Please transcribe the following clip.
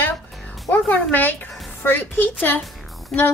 We're going to make fruit pizza. No.